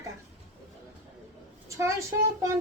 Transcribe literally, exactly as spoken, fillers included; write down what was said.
ছয়শো।